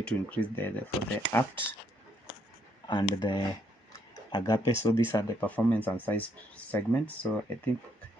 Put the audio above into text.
To increase for the apt and the agape. So these are the performance and size segments. So I think